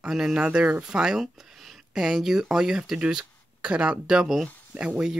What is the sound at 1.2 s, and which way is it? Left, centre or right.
Speech, centre.